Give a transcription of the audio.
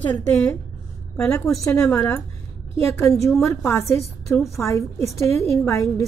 चलते हैं। पहला क्वेश्चन है हमारा कि a consumer passes through 5 stages in buying।